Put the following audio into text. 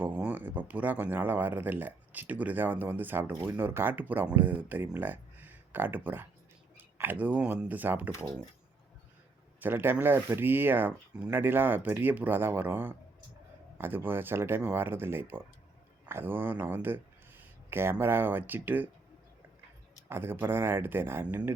போகும். இப்போ புறா கொஞ்ச நாளாக வர்றதில்லை. சிட்டுக்குருவி தான் வந்து வந்து சாப்பிட்டு போகும். இன்னொரு காட்டுப்புறா உங்களுக்கு தெரியுமில்ல, காட்டுப்புறா, அதுவும் வந்து சாப்பிட்டு போகும். சில டைமில் பெரிய, முன்னாடிலாம் பெரிய புறா தான் வரும். அது இப்போ சில டைம் வர்றதில்லை இப்போது. அதுவும் நான் வந்து கேமராவை வச்சுட்டு அதுக்கப்புறம் தான் நான் எடுத்தேன். நான் நின்று.